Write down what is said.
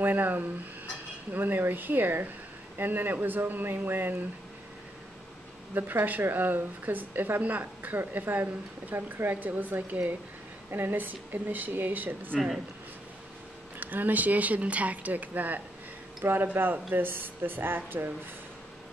When they were here, and then it was only when the pressure of, because if I'm correct, it was like an initiation, sorry, an initiation tactic that brought about this act of.